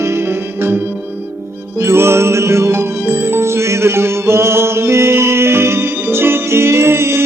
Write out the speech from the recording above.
လွမ်းသလိုဆွေးသလိုပါမေချစ်ကြီး။